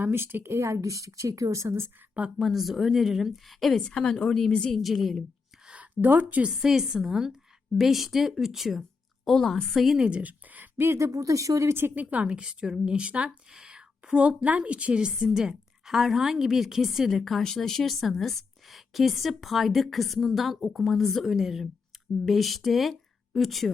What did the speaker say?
Öğrenmiştik. Eğer güçlük çekiyorsanız bakmanızı öneririm. Evet, hemen örneğimizi inceleyelim. 400 sayısının 5'te 3'ü olan sayı nedir? Bir de burada şöyle bir teknik vermek istiyorum gençler. Problem içerisinde herhangi bir kesirle karşılaşırsanız kesri payda kısmından okumanızı öneririm. 5'te 3'ü.